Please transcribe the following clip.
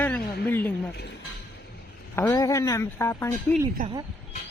બિલ્ડિંગમાં. હવે છે ને અમે ચા પાણી પી લીધા હે.